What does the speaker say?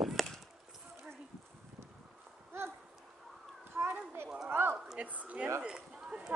Look, part of it broke. It skinned it.